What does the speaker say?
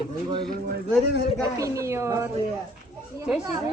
Happy New Year. Jay Shri.